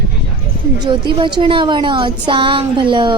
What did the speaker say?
ज्योतिबाच्या नावानं चांग भलं.